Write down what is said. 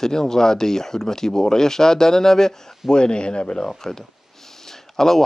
ڕادەی حرمەتی بۆ ڕێیە شادانە نابێ بۆیە نەیهێنابێ لە واقعدا. ئەڵە.